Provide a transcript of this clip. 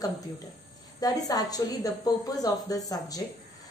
Computer. That is actually the purpose of the subject.